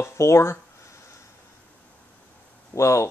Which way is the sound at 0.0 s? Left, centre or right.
Left.